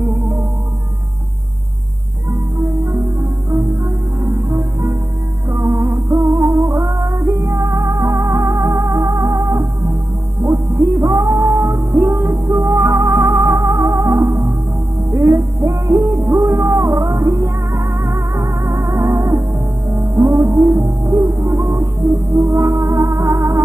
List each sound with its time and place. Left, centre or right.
2.8 s music: right
5.5 s music: right
6.1 s music: right
11.1 s music: right